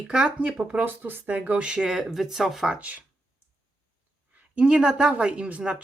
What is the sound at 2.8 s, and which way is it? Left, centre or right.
Speech, right.